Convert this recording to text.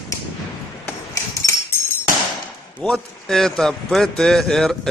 Вот это ПТРС.